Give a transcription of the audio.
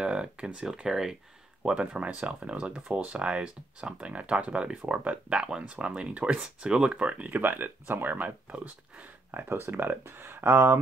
concealed carry weapon for myself, and it was like the full-sized something. I've talked about it before, but that one's what I'm leaning towards. So go look for it. You can find it somewhere in my post. I posted about it.